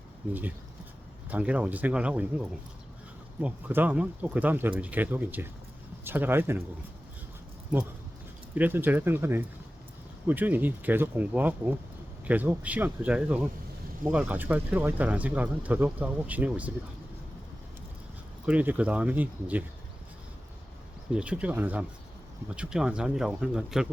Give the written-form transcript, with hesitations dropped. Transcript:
이제 단계라고 이제 생각을 하고 있는 거고, 뭐 그 다음은 또 그 다음대로 이제 계속 이제 찾아가야 되는 거고, 뭐 이랬든 저랬든 간에 꾸준히 계속 공부하고 계속 시간 투자해서 뭔가를 가져갈 필요가 있다라는 생각은 더더욱 더 하고 지내고 있습니다. 그리고 이제 그 다음이 이제 축적하는 삶, 뭐 축적하는 삶이라고 하는 건 결국.